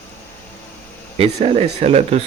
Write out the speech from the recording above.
ঈসা আলাইহিস।